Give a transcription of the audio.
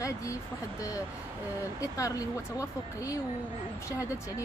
غادي في واحد الإطار اللي هو توافقي وبشهاده يعني.